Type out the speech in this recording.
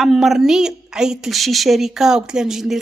عمرني عيطت لشي شركة وقلت لها نجي ندير.